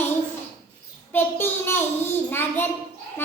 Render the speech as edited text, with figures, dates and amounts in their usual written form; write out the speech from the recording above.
பெட்டியினை.